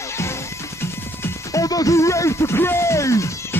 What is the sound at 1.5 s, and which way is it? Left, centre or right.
Music, left.